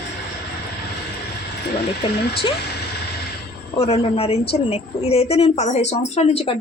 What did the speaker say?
ఇదిగోండి, ఇక్కడ నుంచి ఓ 2.5 ఇంచుల నెక్. ఇదైతే నేను 15 సంవత్సరాల నుంచి కట్.